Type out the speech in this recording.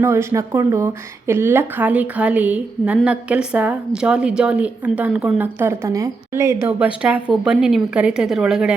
ಮನೋಜ್ ನಕ್ಕೊಂಡು ಎಲ್ಲ ಖಾಲಿ ಖಾಲಿ, ನನ್ನ ಕೆಲಸ ಜಾಲಿ ಜಾಲಿ ಅಂತ ಅನ್ಕೊಂಡು ನಗ್ತಾ ಇರ್ತಾನೆ. ಅಲ್ಲೇ ಇದ್ದ ಒಬ್ಬ ಸ್ಟಾಫು ಬನ್ನಿ ನಿಮ್ಗೆ ಕರೀತಾ ಇದ್ದಾರೆ ಒಳಗಡೆ.